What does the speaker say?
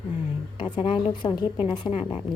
ก็จะได้รูปทรงที่เป็นลักษณะแบบนี้